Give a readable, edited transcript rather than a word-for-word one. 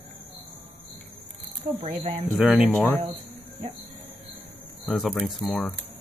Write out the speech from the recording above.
Look how brave I am. Is there any more? Child. Yep. Might as well bring some more.